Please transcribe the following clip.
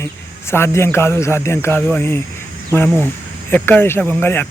సాధ్యం కాదు, సాధ్యం కాదు అని మనము ఎక్కడ చేసిన గొంగళి.